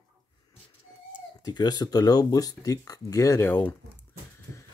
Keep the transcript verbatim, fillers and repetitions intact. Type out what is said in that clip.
Tikiuosi, toliau bus tik geriau.